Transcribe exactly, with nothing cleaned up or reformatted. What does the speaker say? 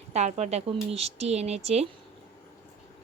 তারপর দেখো মিষ্টি এনেছে।